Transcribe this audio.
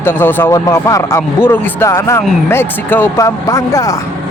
Ang sausawan mga par, ang burong isda ng Mexico, Pampanga.